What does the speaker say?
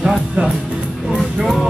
Sasa.